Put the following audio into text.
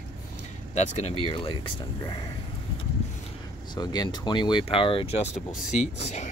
That's going to be your leg extender. So again, 20-way power adjustable seats.